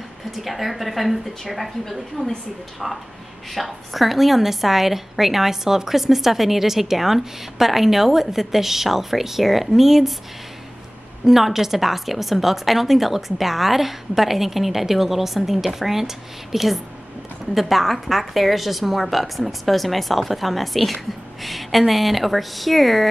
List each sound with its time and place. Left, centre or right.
0.3 s a woman's voice: centre
2.2 s a woman's voice: left
3.5 s a woman's voice: centre
11.2 s a woman's voice: centre